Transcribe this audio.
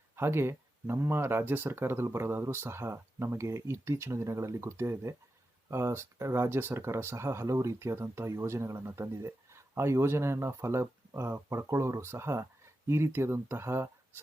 ಹಾಗೆ ನಮ್ಮ ರಾಜ್ಯ ಸರ್ಕಾರದಲ್ಲಿ ಬರೋದಾದರೂ ಸಹ ನಮಗೆ ಇತ್ತೀಚಿನ ದಿನಗಳಲ್ಲಿ ಗೊತ್ತೇ ಇದೆ, ರಾಜ್ಯ ಸರ್ಕಾರ ಸಹ ಹಲವು ರೀತಿಯಾದಂಥ ಯೋಜನೆಗಳನ್ನು ತಂದಿದೆ. ಆ ಯೋಜನೆಯನ್ನು ಫಲ ಪಡ್ಕೊಳ್ಳೋರು ಸಹ ಈ ರೀತಿಯಾದಂತಹ.